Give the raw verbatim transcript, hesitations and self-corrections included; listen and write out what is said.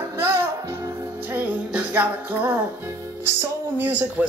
No, change has gotta come. Soul music was.